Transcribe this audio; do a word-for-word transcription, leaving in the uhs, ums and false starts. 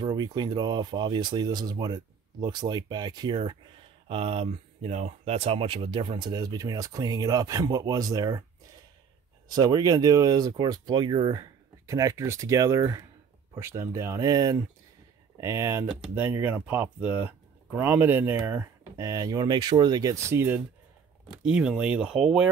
Where we cleaned it off. Obviously, this is what it looks like back here. Um, you know, that's how much of a difference it is between us cleaning it up and what was there. So what you're gonna do is, of course, plug your connectors together, push them down in, and then you're gonna pop the grommet in there, and you wanna make sure that it gets seated evenly the whole way.